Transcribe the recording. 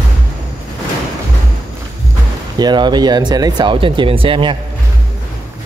Dạ rồi, bây giờ em sẽ lấy sổ cho anh chị mình xem nha.